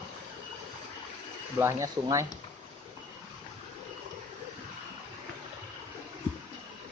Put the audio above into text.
Sebelahnya sungai.